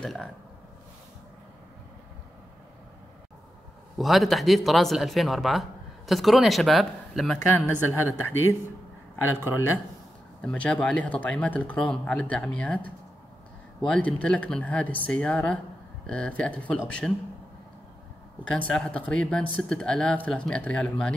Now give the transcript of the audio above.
الآن. وهذا تحديث طراز 2004. تذكرون يا شباب لما كان نزل هذا التحديث على الكورولا، لما جابوا عليها تطعيمات الكروم على الدعميات؟ والدي امتلك من هذه السيارة فئة ال full option، وكان سعرها تقريبا 6300 ريال عماني.